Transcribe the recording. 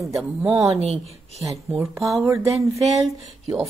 In the morning, he had more power than wealth. He